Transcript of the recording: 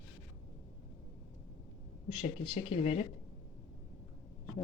Bu şekil şekil verip.